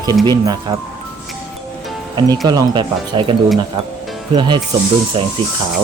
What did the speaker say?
เคลวินนะครับ อันนี้ก็ลองไปปรับใช้กันดูนะครับ เพื่อให้สมดุลแสงสีขาว